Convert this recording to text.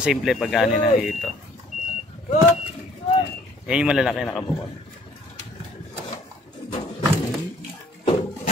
Simple pag-ani na dito. Yan. Yan yung malalaki nakabukod.